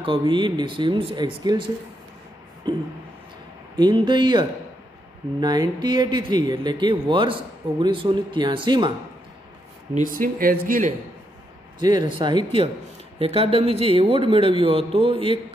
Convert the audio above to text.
કવિ નિસિમ એક્સગિલ છે. In the year 1983, એટલે કે વર્ષ 1983માં નિસિમ એઝગિલે જે સાહિત્ય એકાડમી જે એવોર્ડ મેળવ્યો હતો એ.